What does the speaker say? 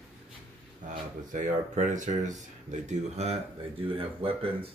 But they are predators. They do hunt. They do have weapons.